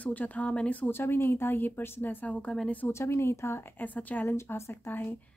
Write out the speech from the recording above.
सोचा था, मैंने सोचा भी नहीं था ये पर्सन ऐसा होगा, मैंने सोचा भी नहीं था ऐसा चैलेंज आ सकता है।